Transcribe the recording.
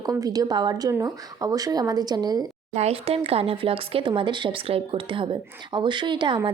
এরকম ভিডিও পাওয়ার জন্য অবশ্যই আমাদের channel life time Kanha ভ্লগসকে তোমাদের সাবস্ক্রাইব করতে হবে। অবশ্যই এটা আমাদের।